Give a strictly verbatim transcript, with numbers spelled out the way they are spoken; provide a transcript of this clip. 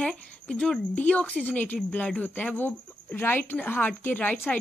है कि जो डीऑक्सीजनेटेड ब्लड होता है वो राइट हार्ट के राइट साइड।